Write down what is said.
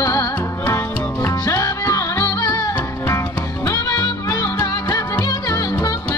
Shove it on over. Move on the road, 'cause the new dog's.